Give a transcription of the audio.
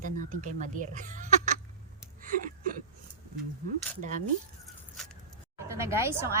Natin kay Madir. Dami. Ito na guys, yung